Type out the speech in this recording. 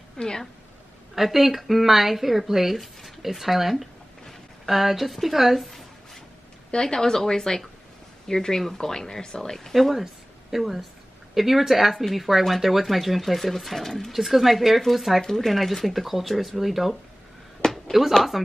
Yeah. I think my favorite place is Thailand. Just because I feel like that was always like your dream of going there, so like. It was. It was. If you were to ask me before I went there, what's my dream place, it was Thailand. Just because my favorite food is Thai food, and I just think the culture is really dope. It was awesome.